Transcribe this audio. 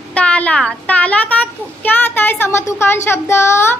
ताला। ताला का क्या आता है समतुकान शब्द?